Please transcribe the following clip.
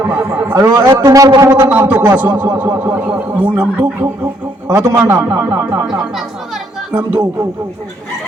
আৰু তোমাৰ প্ৰথমতে নামটো কোৱাচোন। মোৰ নামটো? অ, তোমাৰ নাম? নামটো।